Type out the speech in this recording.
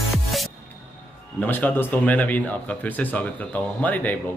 नमस्कार दोस्तों, मैं नवीन आपका फिर से स्वागत करता हूं हमारे नए ब्लॉग।